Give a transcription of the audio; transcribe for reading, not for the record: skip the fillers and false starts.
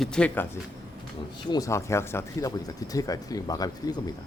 디테일까지 시공사 계약사가 틀리다 보니까 디테일까지 틀리고 마감이 틀린 겁니다.